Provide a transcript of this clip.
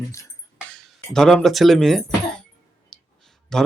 ধরো আমরা ছেলে মেয়ে। ধরো।